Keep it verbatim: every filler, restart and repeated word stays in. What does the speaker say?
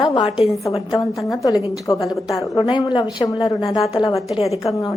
వాటిని సమర్థవంతంగా తొలగించుకోగలుగుతారు. రుణముల విషయంలో రుణదాతల ఒత్తిడి అధికంగా.